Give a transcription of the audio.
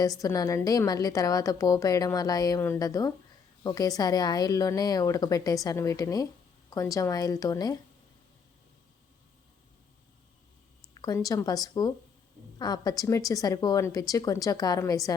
చేస్తున్నానండి. మళ్ళీ తర్వాత పోపు వేయడం అలా ఏమి ఉండదు. ఒకేసారి ఆయిల్లోనే ఉడకబెట్టేసాను వీటిని. కొంచెం ఆయిల్తోనే కొంచెం పసుపు, ఆ పచ్చిమిర్చి సరిపోవనిపించి కొంచెం కారం వేసాను.